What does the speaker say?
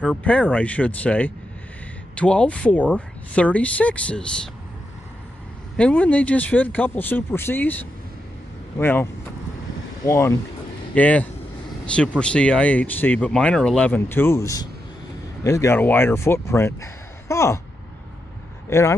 Or pair, I should say, 12 4 36s. And wouldn't they just fit a couple Super C's? Well, one, yeah, Super C IHC, but mine are 11 2s. It's got a wider footprint. Huh. And I'm